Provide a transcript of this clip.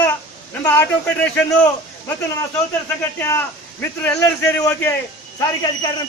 ನಮ್ಮ auto federation ಮತ್ತು ನಮ್ಮ ಸಹೋದರ ಸಂಘಟನೆಯ ಮಿತ್ರರು ಎಲ್ಲರೂ ಸೇರಿ ಹೋಗಿ ಸಾರಿಗೆ ಅಧಿಕಾರಿ.